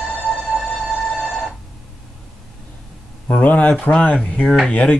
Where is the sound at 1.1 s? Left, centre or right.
Centre.